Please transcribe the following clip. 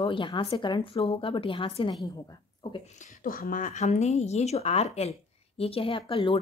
यहाँ से current flow होगा बट यहाँ से नहीं होगा। ओके, तो हमने ये जो RL, ये क्या है आपका लोड।